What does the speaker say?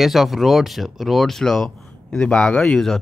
Case of రోడ్స్లో ఇది బాగా use అవుతుంది.